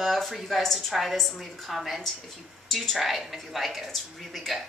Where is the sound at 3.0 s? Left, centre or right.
Centre.